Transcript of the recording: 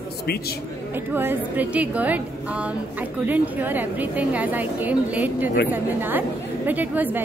Speech? It was pretty good. I couldn't hear everything as I came late to the seminar, but it was very